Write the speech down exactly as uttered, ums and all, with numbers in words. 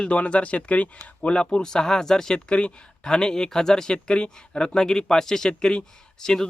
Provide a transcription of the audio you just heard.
दोन हजार शेतकरी, कोल्हापूर सहा हजार शेतकरी, ठाणे एक हजार शेतकरी, रत्नागिरी पाचशे शेतकरी, सिंधुदुर्ग.